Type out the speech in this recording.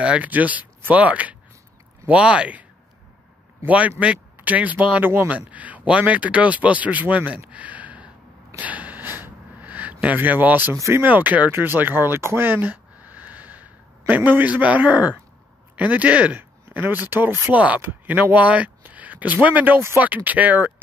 Just fuck. Why? Why make James Bond a woman? Why make the Ghostbusters women? Now, if you have awesome female characters like Harley Quinn, make movies about her. And they did. And it was a total flop. You know why? Because women don't fucking care.